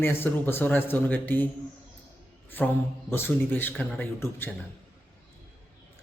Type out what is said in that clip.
ಹೆಸರು Basavaraj ತೋನಗಟ್ಟಿ from Basu Nivesh Kannada YouTube channel.